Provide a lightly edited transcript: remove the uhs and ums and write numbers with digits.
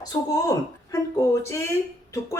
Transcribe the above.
소금 한 꼬집, 두